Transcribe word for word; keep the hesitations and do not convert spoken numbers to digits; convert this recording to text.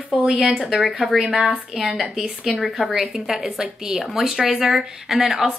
Exfoliant, the recovery mask, and the skin recovery. I think that is like the moisturizer. And then also